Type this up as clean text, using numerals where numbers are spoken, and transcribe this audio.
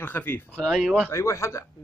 الخفيف. أيوه. أيوه هذا.